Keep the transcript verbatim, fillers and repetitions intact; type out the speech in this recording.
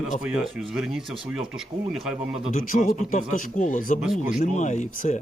Раз авто. пояснюю, зверніться в свою автошколу, нехай вам нададуть До чого тут транспортний засіб автошкола? Забули, безкоштовно. немає і все.